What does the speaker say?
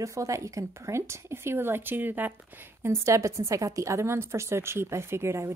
Beautiful that you can print if you would like to do that instead, but since I got the other ones for so cheap, I figured I would.